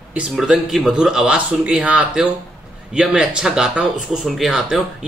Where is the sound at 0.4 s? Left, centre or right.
Centre.